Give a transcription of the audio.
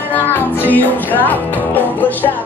Anziehungskraft, unsere Stadt.